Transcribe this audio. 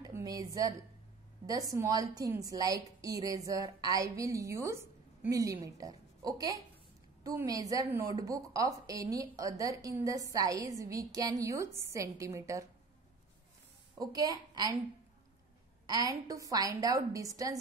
Measure the small things like eraser, I will use millimeter. Okay. To measure notebook of any other in the size, we can use centimeter. Okay, and to find out distance.